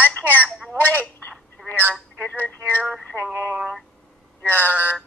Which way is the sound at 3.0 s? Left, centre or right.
Left.